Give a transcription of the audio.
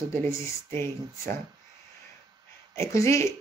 Dell'esistenza. E così.